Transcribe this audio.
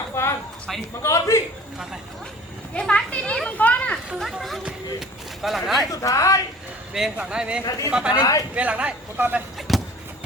ฟัง ไปดิ มังกรพี่ ไป ยายฟางตีดิมังกรอ่ะ ก็หลังได้ สุดท้าย เวหลังได้เวมังกรไปดิเวหลังได้มังกรไป